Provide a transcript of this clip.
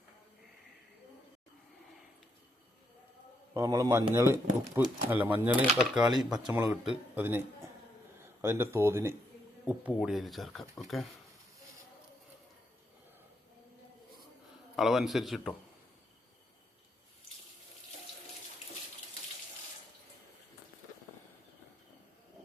അപ്പോൾ നമ്മൾ മഞ്ഞൾ, ഉപ്പ് അല്ല, മഞ്ഞൾ, തക്കാളി, പച്ചമുളക് ഇട്ട് അതിന്റെ തോതിന് ഉപ്പ് കൂടി അതിൽ ചേർക്കാം. ഓക്കെ, അളവനുസരിച്ചിട്ടോ.